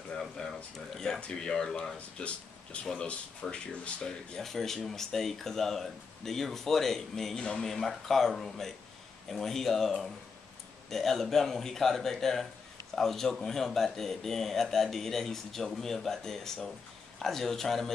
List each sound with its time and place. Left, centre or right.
0.1 s a sound: centre
0.7 s speech: centre
1.2 s speech: centre
2.0 s speech: left
4.4 s speech: centre